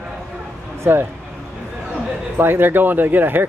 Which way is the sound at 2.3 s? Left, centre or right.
Right.